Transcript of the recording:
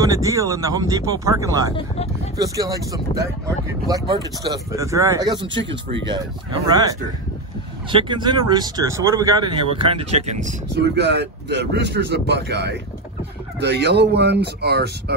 Doing a deal in the Home Depot parking lot. Feels kind of like some black market stuff. But that's right. I got some chickens for you guys. All right. Rooster. Chickens and a rooster. So what do we got in here? What kind of chickens? So we've got the rooster's a Buckeye. The yellow ones are